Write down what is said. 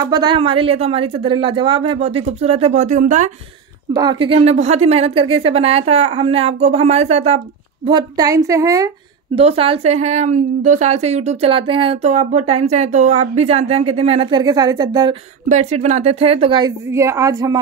आप बताएं, हमारे लिए तो हमारी चादरें लाजवाब है, बहुत ही खूबसूरत है, बहुत ही उम्दा है, क्योंकि हमने बहुत ही मेहनत करके इसे बनाया था। हमने आपको, हमारे साथ आप बहुत टाइम से हैं, 2 साल से हैं, हम 2 साल से यूट्यूब चलाते हैं, तो आप बहुत टाइम से हैं, तो आप भी जानते हैं हम कितनी मेहनत करके सारे चादर बेडशीट बनाते थे। तो गाइज़ ये आज हमारे।